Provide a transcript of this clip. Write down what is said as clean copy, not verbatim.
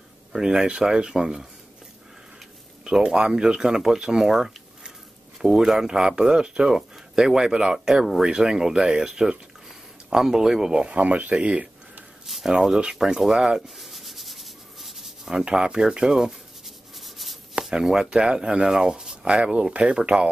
Pretty nice sized ones. So I'm just going to put some more food on top of this too. They wipe it out every single day. It's just unbelievable how much they eat. And I'll just sprinkle that on top here too. And wet that, and then I have a little paper towel.